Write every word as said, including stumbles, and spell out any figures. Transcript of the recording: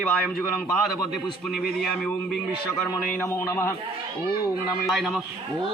বায়ম যুগলং পাদপদ্মে পুষ্প নিবেদয়ামি। ওম being বিশ্বকর্মণে নমো নমঃ। ওম নমঃ নমঃ। ওম।